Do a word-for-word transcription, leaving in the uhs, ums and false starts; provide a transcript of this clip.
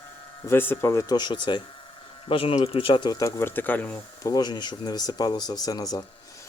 Висипали то, що цей. Бажано виключати отак в вертикальному положенні, щоб не висипалося все назад.